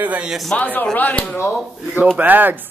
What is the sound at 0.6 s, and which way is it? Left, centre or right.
Speech, left.